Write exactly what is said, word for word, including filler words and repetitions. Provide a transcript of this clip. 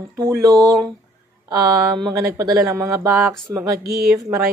Tulong, uh, mga nagpadala ng mga box, mga gift. Maraming